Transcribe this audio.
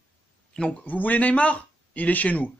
Donc, vous voulez Neymar? Il est chez nous.